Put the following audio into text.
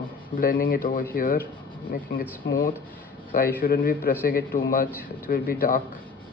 Blending it over here, making it smooth. So I shouldn't be pressing it too much, it will be dark.